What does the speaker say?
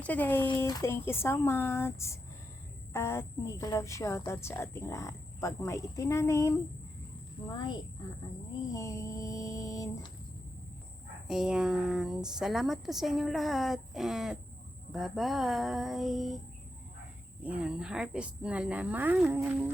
Today, thank you so much. At mega love shoutout sa ating lahat. Pag may itinanim, may aanihin. Ayan. Salamat po sa inyong lahat. At bye-bye. Ayan. Harvest na naman.